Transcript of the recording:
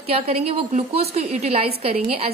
क्या करेंगे, वो ग्लूकोज को यूटिलाइज करेंगे।